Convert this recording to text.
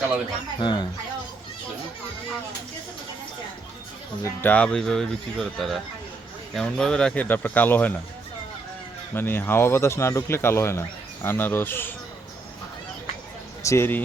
হ্যাঁ, যে ডাব এইভাবে বিক্রি করে তারা, এমনভাবে রাখে ডাবটা কালো হয় না, মানে হাওয়া বাতাস না ঢুকলে কালো হয় না। আনারস, চেরি।